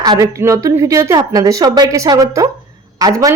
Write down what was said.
আর একটি নতুন ভিডিওতে আপনাদের সবাইকে স্বাগত। আজ।